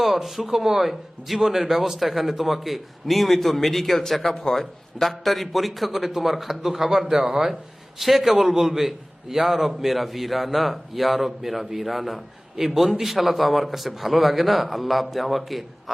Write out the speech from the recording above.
সুখময় জীবনের ব্যবস্থা, এখানে তোমাকে নিয়মিত medical check up হয়, ডাক্তারি পরীক্ষা করে তোমার খাদ্য খাবার দেওয়া হয়। সে কেবল বলবে, ইয়া রব মেরা ভিরানা, ইয়া রব মেরা ভিরানা, এই বন্দিশালা তো আমার কাছে ভালো লাগে না, আল্লাহ আপনি আমাকে